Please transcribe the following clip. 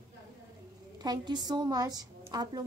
Thank you so much. आप लोग।